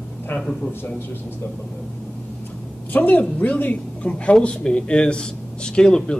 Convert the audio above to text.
Tamper-proof sensors and stuff like that. Something that really compels me is scalability.